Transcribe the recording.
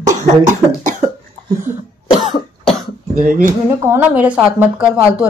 मैंने कहा ना मेरे साथ मत कर फालतू।